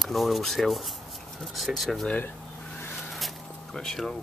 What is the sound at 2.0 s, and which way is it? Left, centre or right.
Speech, left.